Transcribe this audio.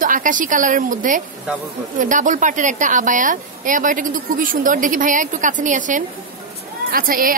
আকাশি কালারের মধ্যে ডাবল পার্টের একটা আবায়া। এই আবায়াটা কিন্তু খুবই সুন্দর। দেখি ভাইয়া একটু কাছে নিয়ে আসেন। আচ্ছা, এই